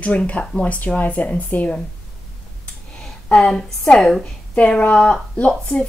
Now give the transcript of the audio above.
Drink Up moisturiser and serum. So there are lots of